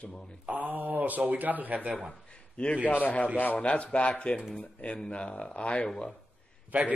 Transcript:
Oh, so we got to have that one. You got to have that one. That's back in Iowa. Back.